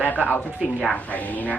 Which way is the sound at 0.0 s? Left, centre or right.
Left.